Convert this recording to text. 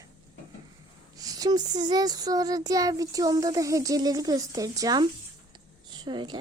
Şimdi size sonra diğer videomda da heceleri göstereceğim. Şöyle.